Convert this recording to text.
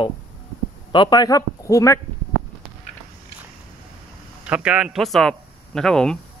ต่อไปครับครูแม็ก ทำการทดสอบนะครับผม